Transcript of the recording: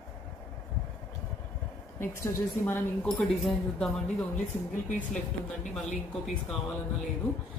Next వచ్చేసి మనం ఇంకొక డిజైన్ చూద్దామండి. ఇది only single piece left ఉందండి, మళ్ళీ ఇంకో పీస్ కావాలన్నా లేదు.